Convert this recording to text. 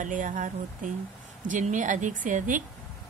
वाले आहार होते हैं, जिनमें अधिक से अधिक।